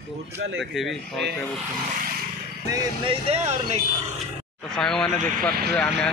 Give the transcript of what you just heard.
ଦେଖେଇବି କଣ ସବୁ। ତ ସାଙ୍ଗମାନେ, ଦେଖିପାରୁଥିବେ ଆମେ।